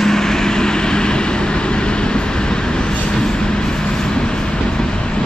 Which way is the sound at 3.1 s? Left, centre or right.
Centre.